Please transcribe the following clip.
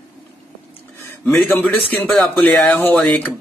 मेरी computer screen पर आपको ले आया हूं और एक